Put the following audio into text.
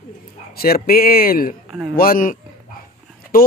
Sir PL, 1, 2.